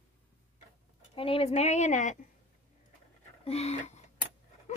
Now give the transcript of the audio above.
Her name is Marionette.